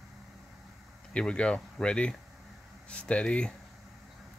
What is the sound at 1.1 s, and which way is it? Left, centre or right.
Speech, centre.